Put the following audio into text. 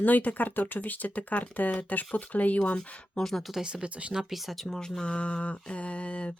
No i te karty, oczywiście te karty też podkleiłam. Można tutaj sobie coś napisać, można.